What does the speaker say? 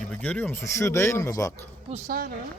Gibi görüyor musun? Şu değil mi bak? Bu sarı.